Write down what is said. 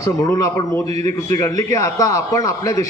असं म्हणून आपण मोदीजींनी कृती काढली की आता आपण आपल्या देशात.